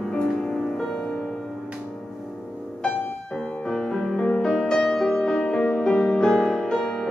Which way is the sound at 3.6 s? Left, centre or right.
Centre.